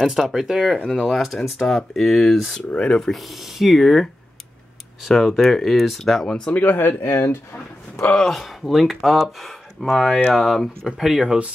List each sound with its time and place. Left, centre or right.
0.0 s speech: centre
2.7 s speech: left
3.1 s speech: centre
6.2 s speech: centre
6.5 s speech: left
8.2 s speech: centre
11.0 s speech: centre